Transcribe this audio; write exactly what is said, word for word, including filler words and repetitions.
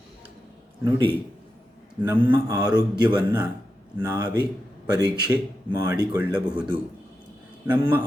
ನೋಡಿ, ನಮ್ಮ ಆರೋಗ್ಯವನ್ನು ನಾವೇ ಪರೀಕ್ಷೆ ಮಾಡಿಕೊಳ್ಳಬಹುದು. ನಮ್ಮ.